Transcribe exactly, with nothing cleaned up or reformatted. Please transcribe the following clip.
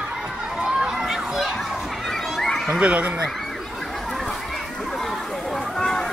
경계 저기 있네.